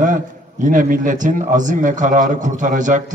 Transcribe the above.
Yine milletin azim ve kararı kurtaracaktır.